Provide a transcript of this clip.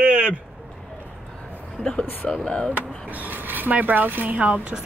That was so loud. My brows need help, just